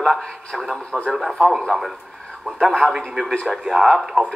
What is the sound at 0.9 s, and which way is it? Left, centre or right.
Speech, right.